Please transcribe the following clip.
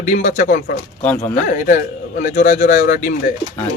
ডিম বাচ্চা confirm. Confirm না? হ্যাঁ, এটা মানে জোড়ায় জোড়ায় ওরা ডিম দেয়।